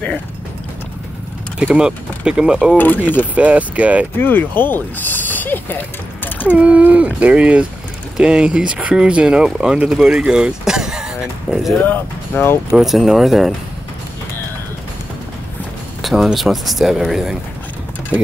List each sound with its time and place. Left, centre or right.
1.8 s speech: centre
2.8 s speech: left
3.3 s speech: right
4.2 s speech: left
5.8 s a sound: left
6.5 s speech: right; by 10.2 s centre
10.2 s speech: centre
10.6 s a sound: centre
11.5 s speech: centre
11.8 s speech: left
12.7 s speech: centre
16.0 s a sound: centre
16.3 s speech: centre